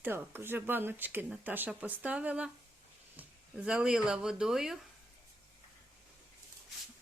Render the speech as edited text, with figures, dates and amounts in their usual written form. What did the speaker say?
Так, вже баночки Наташа поставила, залила водою.